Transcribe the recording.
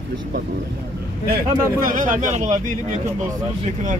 Evet, Hemen buyurun. Efendim, merhabalar diyelim, yakın dostumuz, yakın.